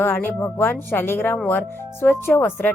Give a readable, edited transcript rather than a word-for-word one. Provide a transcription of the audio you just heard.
आणि भगवान शालिग्रामवर स्वच्छ वस्त्र.